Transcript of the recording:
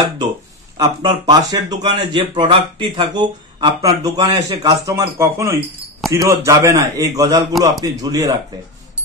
বাধ্য। আপনার পাশের দোকানে যে প্রোডাক্টটি থাকুক, আপনার দোকানে এসে কাস্টমার কখনোই ফেরত যাবে না এই গজালগুলো আপনি ঝুলিয়ে রাখলে।